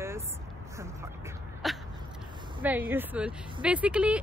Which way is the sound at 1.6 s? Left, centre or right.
Centre.